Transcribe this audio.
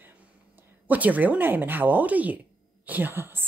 What's your real name and how old are you? He asked.